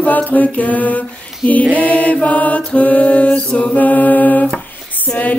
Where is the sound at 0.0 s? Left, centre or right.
Left.